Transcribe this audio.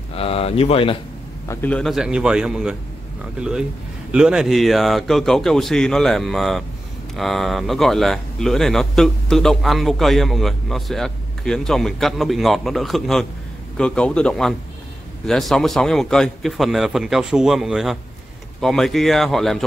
Như vậy này. Cái lưỡi nó dạng như vậy ha mọi người. Đó, cái lưỡi này thì cơ cấu cao oxy nó làm nó gọi là lưỡi này nó tự động ăn vô cây ha mọi người. Nó sẽ khiến cho mình cắt nó bị ngọt, nó đỡ khựng hơn. Cơ cấu tự động ăn. Giá 66.000 một cây. Cái phần này là phần cao su ha mọi người ha. Có mấy cái họ làm cho.